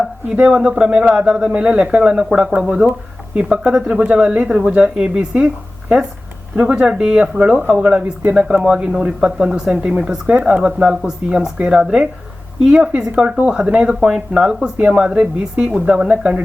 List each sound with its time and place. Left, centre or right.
0.0 s speech: centre
6.6 s speech: centre
12.5 s speech: centre